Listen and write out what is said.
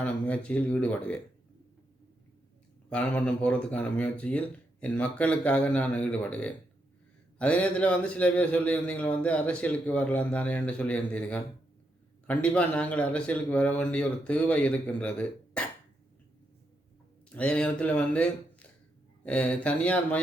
முயற்சியில் ஈடுபடுவேன். பாராளுமன்றம் போகிறதுக்கான முயற்சியில் என் மக்களுக்காக நான் ஈடுபடுவேன். அதே நேரத்தில் வந்து சில பேர் சொல்லியிருந்தீங்க வந்து அரசியலுக்கு வரலாம் தானே என்று சொல்லியிருந்தீர்கள். கண்டிப்பாக நாங்கள் அரசியலுக்கு வர வேண்டிய ஒரு தேவை இருக்கின்றது. அதே நேரத்தில் வந்து தனியார்.